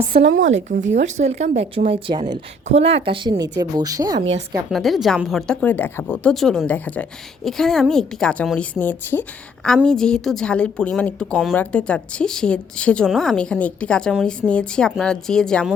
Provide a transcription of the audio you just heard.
আসসালামু আলাইকুম viewers, welcome back to my channel. খোলা আকাশের নিচে বসে আমি আজকে আপনাদের জাম ভর্তা করে দেখাবো। তো চলুন দেখা যায়। এখানে আমি একটি কাঁচামরিচ নিয়েছি। আমি যেহেতু ঝালের পরিমাণ একটু কম রাখতে চাচ্ছি সেজন্য আমি এখানে একটি কাঁচামরিচ নিয়েছি। আপনারা যে যেমন